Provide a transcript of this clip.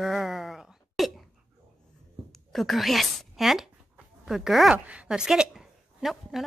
Girl. Good girl, yes. Hand. Good girl. Let's get it. No, no, no.